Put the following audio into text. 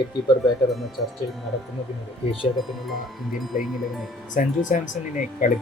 Keeper batter എന്ന ചർച്ചയും നടക്കുന്നതിനിടെ Asia കപ്പിനുള്ള Indian playing ഇലവനിൽ സഞ്ജു സാംസണിനെ.